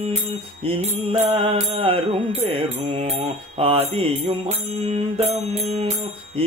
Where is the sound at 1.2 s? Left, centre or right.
Right.